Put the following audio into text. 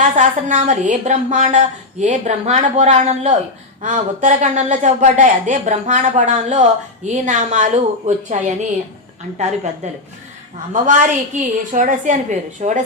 సహస్రనామాలు ఏ బ్రహ్మాండ పురాణంలో ఉత్తరఖండంలో చెప్పబడ్డాయి, అదే బ్రహ్మాండ పురాణంలో ఈ నామాలు వచ్చాయని అంటారు పెద్దలు. అమ్మవారికి షోడశి అని పేరు. షోడశి.